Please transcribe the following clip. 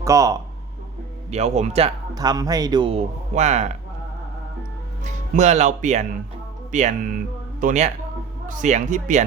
ก็ เดี๋ยวผมจะทำให้ดูว่า เมื่อเราเปลี่ยนตัวเนี้ย เสียงที่เปลี่ยน